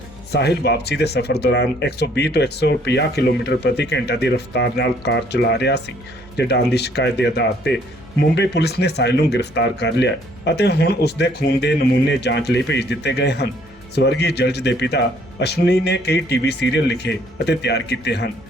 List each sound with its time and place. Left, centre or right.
0.3 s speech: left